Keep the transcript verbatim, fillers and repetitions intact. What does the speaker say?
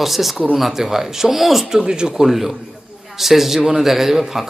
অশেষ করুণাতে হয়। সমস্ত কিছু করলেও শেষ জীবনে দেখা যাবে ফাঁকা।